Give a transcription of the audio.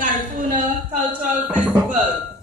Garifuna Cultural Festival.